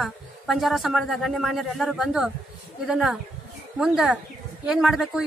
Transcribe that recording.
ಬಂಜಾರ ಸಮಾಜದ ಗಣ್ಯಮಾನ್ಯರು ಎಲ್ಲರೂ ಬಂದು ಇದನ್ನು ಮುಂದೆ ಏನು ಮಾಡಬೇಕು.